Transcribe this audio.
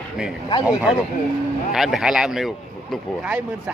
นี่ ขาย ของหอยลง ขายหลายมันเลยลูกผัว ขาย